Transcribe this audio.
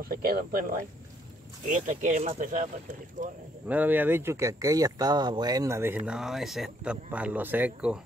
Se quedan, pues no hay. Y esta quiere más pesada para que se corra. Me había dicho que aquella estaba buena. Dije, no, es esta para lo seco.